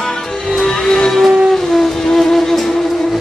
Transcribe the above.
(no speech)